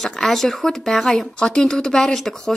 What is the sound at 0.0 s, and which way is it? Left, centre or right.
Speech, centre.